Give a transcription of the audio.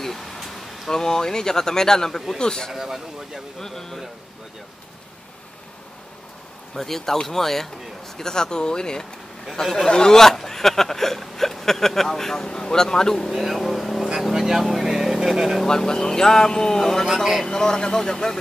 Kalau mau ini Jakarta Medan sampai putus. Jakarta Bandung 2 jam itu. 2 jam. Berarti tahu semua ya. Iya. Kita satu ini ya. Satu perguruan. Tahu. Urat madu. Bekas tukang jamu ini. Bukan bekas tukang jamu. Kalau orang nggak tahu Jakarta.